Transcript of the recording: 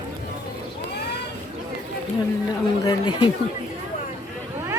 Wala, ang galing.